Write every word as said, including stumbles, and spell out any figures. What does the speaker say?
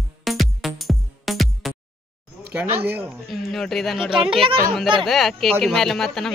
ನೋಡ್ರಿ, ಇದ ನೋಡ್ರಿ ಅವ್ರ ಕೇಕ್ ತಗೊಂಬಂದ್ರದ. ಆ ಕೇಕಿನ ಮೇಲೆ ಮತ್ತೆ ನಮ್ಮ.